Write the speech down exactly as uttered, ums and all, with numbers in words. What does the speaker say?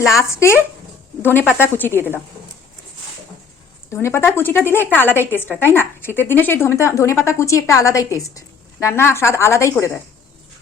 লাস্টে ধনে পাতা কুচি দিয়ে দিলাম। ধনে পাতা কুচিটা দিলে একটা আলাদাই টেস্ট হয়, তাই না? শীতের দিনে সেই ধনে ধনে পাতা কুচি একটা আলাদাই টেস্ট, রান্না স্বাদ আলাদাই করে দেয়।